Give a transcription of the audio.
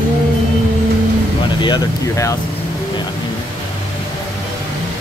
One of the other Q houses down here.